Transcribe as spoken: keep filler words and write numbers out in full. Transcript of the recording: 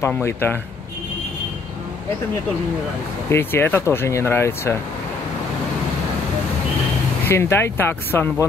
Помыта. Это мне тоже не нравится. Видите, это тоже не нравится. Hyundai Tucson, вон.